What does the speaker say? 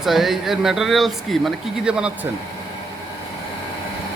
আচ্ছা, এর ম্যাটেরিয়ালস কি, মানে কি কি দিয়ে বানাচ্ছেন?